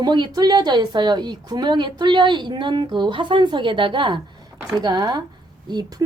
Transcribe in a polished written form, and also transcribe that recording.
구멍이 뚫려져 있어요. 이 구멍이 뚫려 있는 그 화산석에다가 제가 이